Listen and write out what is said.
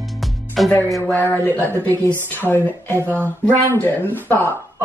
I'm very aware I look like the biggest toe ever. Random, but